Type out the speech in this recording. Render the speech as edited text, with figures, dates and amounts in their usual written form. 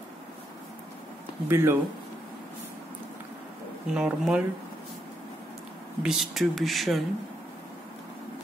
Below normal distribution.